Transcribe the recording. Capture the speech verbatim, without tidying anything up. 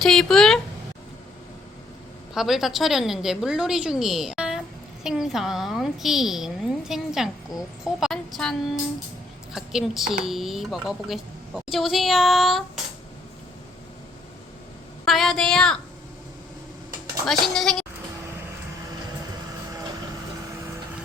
테이블. 밥을 다 차렸는데 물놀이 중이에요. 생선, 김, 생장국, 호박, 반찬, 갓김치 먹어보겠습니다. 이제 오세요. 가야 돼요. 맛있는 생.